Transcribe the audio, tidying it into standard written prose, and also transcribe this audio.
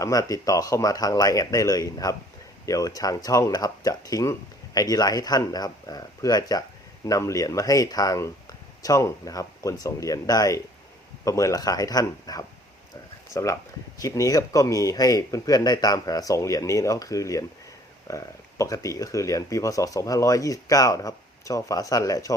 ามารถติดต่อเข้ามาทาง Line แอดได้เลยนะครับ เดี๋ยวทางช่องนะครับจะทิ้ง ID Line ให้ท่านนะครับเพื่อจะนำเหรียญมาให้ทางช่องนะครับ คนส่งเหรียญได้ ประเมินราคาให้ท่านนะครับ สำหรับคลิปนี้ครับก็มีให้เพื่อนๆได้ตามหา 2 เหรียญนี้นะก็คือเหรียญ ปกติก็คือเหรียญปีพศ 2529 นะครับ ช่อฟ้าสั้นและช่อ